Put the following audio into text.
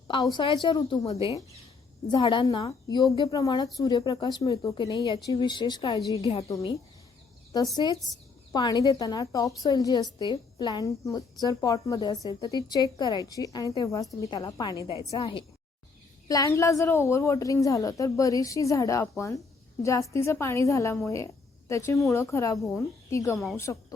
पावसाळ्याच्या ऋतूमध्ये झाडांना योग्य प्रमाणात सूर्यप्रकाश मिळतो की नाही याची विशेष काळजी घ्या तुम्ही. तसेच पाणी देताना टॉप सॉईल जी असते, प्लांट जर पॉटमध्ये असेल तर ती चेक करायची आणि तेव्हाच तुम्ही त्याला पाणी द्यायचं आहे. प्लांटला जर ओव्हर वॉटरिंग झालं तर बरीचशी झाडं आपण जास्तीचं पाणी झाल्यामुळे त्याची मुळं खराब होऊन ती गमावू शकतो.